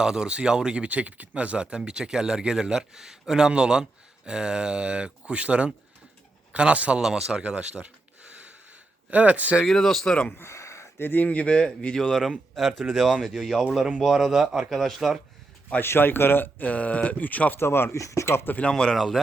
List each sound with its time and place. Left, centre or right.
0.0 s speech: centre
7.0 s speech: centre
7.4 s speech: right
9.0 s speech: right
9.6 s speech: centre
10.3 s a sound: left
10.9 s speech: left; by 11.9 s centre
12.5 s speech: centre
14.7 s speech: centre
15.8 s speech: left
17.6 s speech: left
17.9 s speech: left
18.3 s speech: left
18.9 s speech: centre